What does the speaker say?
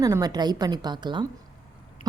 நம்ம ட்ரை பண்ணி பார்க்கலாம்.